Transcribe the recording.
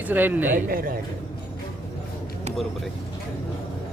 राहील नाही. नाही राहिलं. बरोबर आहे.